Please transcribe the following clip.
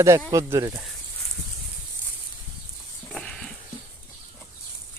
দেখ কদ্দুর এটা।